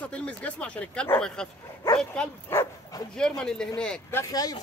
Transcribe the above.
تلمس جسمه عشان الكلب ما يخافش. زي الكلب ال German اللي هناك ده خايف.